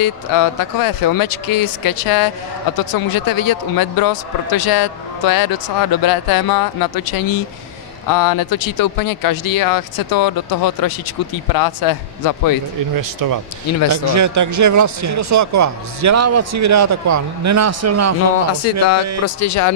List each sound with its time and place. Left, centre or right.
0.0 s speech: left
12.9 s speech: right
18.5 s speech: left